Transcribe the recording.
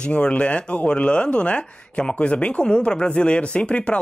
Em Orlando, né? Que é uma coisa bem comum para brasileiro sempre ir para